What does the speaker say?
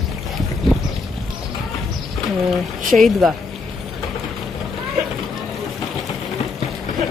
शहीदगाह।